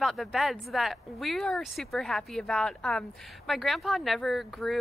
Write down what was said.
About the beds that we are super happy about. My grandpa never grew